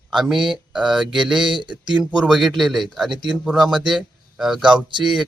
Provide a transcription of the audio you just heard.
आम्ही गेले 3 पूर बघितलेले आहेत आणि 3 पुरामध्ये गावची.